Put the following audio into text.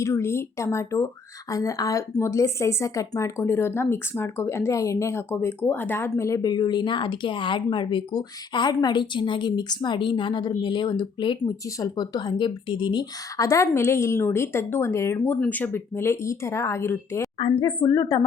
ಈರುಳ್ಳಿ, ಟೊಮ್ಯಾಟೊ ಮೊದಲೇ ಸ್ಲೈಸಾಗಿ cut ಮಾಡ್ಕೊಂಡಿರೋದನ್ನ mix ಅಂದರೆ ಆ ಎಣ್ಣೆಗೆ ಹಾಕ್ಕೋಬೇಕು. ಅದಾದಮೇಲೆ ಬೆಳ್ಳುಳ್ಳಿನ ಅದಕ್ಕೆ ಆ್ಯಡ್ ಮಾಡಬೇಕು. ಆ್ಯಡ್ ಮಾಡಿ ಚೆನ್ನಾಗಿ ಮಿಕ್ಸ್ ಮಾಡಿ ನಾನು ಅದ್ರ ಮೇಲೆ ಒಂದು ಪ್ಲೇಟ್ ಮುಚ್ಚಿ ಸ್ವಲ್ಪ ಹೊತ್ತು ಹಾಗೆ ಬಿಟ್ಟಿದ್ದೀನಿ. ಅದಾದಮೇಲೆ ಇಲ್ಲಿ ನೋಡಿ, ತೆಗೆದು ಒಂದು 2-3 ನಿಮಿಷ ಬಿಟ್ಟ ಮೇಲೆ ಈ ಥರ ಆಗಿರುತ್ತೆ. ಅಂದರೆ ಫುಲ್ಲು.